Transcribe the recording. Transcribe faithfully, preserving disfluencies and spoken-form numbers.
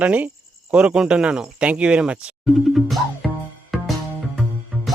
అని కోరుకుంటున్నాను. Thank you very much.